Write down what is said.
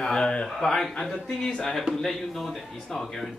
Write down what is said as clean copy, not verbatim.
But the thing is, I have to let you know that it's not a guarantee.